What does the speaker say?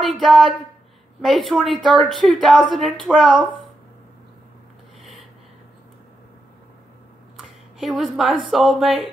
He died May 23rd, 2012. He was my soulmate.